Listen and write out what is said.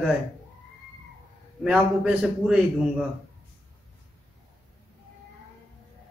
है, मैं आपको पैसे पूरे ही दूंगा।